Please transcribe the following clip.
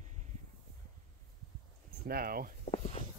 Now,